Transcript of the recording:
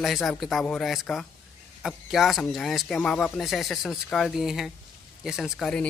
हिसाब किताब हो रहा है इसका। अब क्या समझाएं, इसके माँ बाप ने ऐसे ऐसे संस्कार दिए हैं, ये संस्कार ही नहीं।